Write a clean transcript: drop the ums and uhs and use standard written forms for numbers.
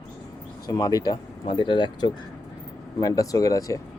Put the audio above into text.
সে মাদিটার এক চোখ ম্যান্টাস চোখের আছে।